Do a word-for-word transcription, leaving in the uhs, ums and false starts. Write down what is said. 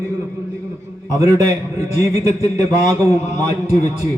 അവരുടെ ജീവിതത്തിന്റെ ഭാഗവും മാറ്റിവെച്ച്.